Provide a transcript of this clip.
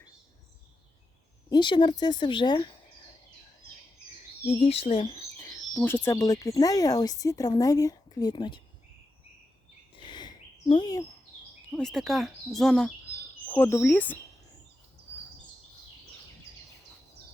Інші нарциси вже відійшли, тому що це були квітневі, а ось ці травневі квітнуть. Ну і ось така зона входу в ліс.